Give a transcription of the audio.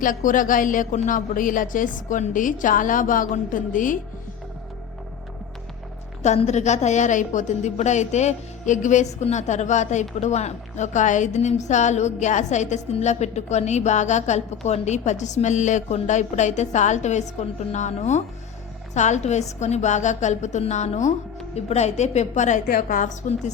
ఇలా కూరగాయలు లేకున్నప్పుడు ఇలా చేసుకోండి, చాలా బాగుంటుంది, తొందరగా తయారైపోతుంది. ఇప్పుడైతే ఎగ్ వేసుకున్న తర్వాత ఇప్పుడు ఒక 5 నిమిషాలు గ్యాస్ అయితే సిమ్లో పెట్టుకొని బాగా కలుపుకోండి, పచ్చి స్మెల్ లేకుండా. ఇప్పుడైతే సాల్ట్ వేసుకుంటున్నాను. సాల్ట్ వేసుకొని బాగా కలుపుతున్నాను. ఇప్పుడైతే పెప్పర్ అయితే ఒక హాఫ్ స్పూన్.